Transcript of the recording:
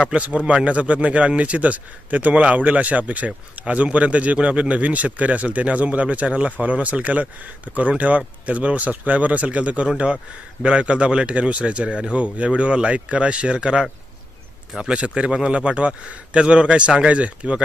आपल्यासमोर मांडण्याचा प्रयत्न केला आणि निश्चितच ते तुम्हाला आवडेल अशी अपेक्षा आहे. अजूनपर्यंत जे कोणी आपले नवीन शेतकरी असेल त्यांनी अजूनपर्यंत आपल्या चॅनलला फॉलो नसेल केलं तर करून ठेवा, त्याचबरोबर सबस्क्रायबर नसेल केलं तर करून ठेवा, बेल आयकॉन दाबायला या ठिकाणी विसरायचं नाही. आणि हो, या व्हिडिओला लाईक करा, शेअर करा, आपल्या शेतकरी बांधवांना पाठवा. त्याचबरोबर काही सांगायचं आहे किंवा